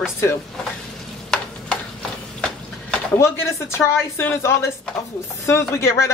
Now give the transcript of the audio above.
Too. And we'll get us a try as soon as we get rid